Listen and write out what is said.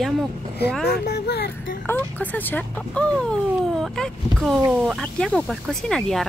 Andiamo qua. Mamma, guarda. Oh, cosa c'è? Oh, ecco, abbiamo qualcosina di